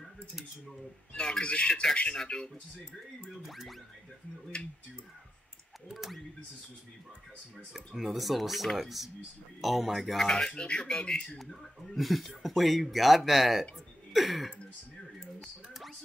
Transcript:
No, because this shit's actually not doable. Which is a very real degree that I definitely do have. Or maybe this is just me broadcasting myself. No, this level sucks. Oh my god. Ultra bogey. Wait, you got that?